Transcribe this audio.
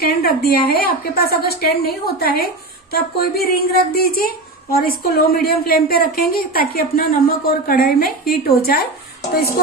Stand रख दिया है। आपके पास अगर स्टैंड नहीं होता है तो आप कोई भी रिंग रख दीजिए और इसको लो मीडियम फ्लेम पे रखेंगे ताकि अपना नमक और कढ़ाई में हीट हो जाए। तो इसको।